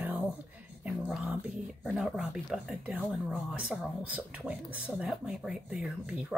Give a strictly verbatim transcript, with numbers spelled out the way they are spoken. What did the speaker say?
And Robbie, or not Robbie, but Adele and Ross are also twins. So that might right there be